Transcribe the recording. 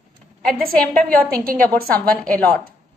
At the same time, you are thinking about someone a lot.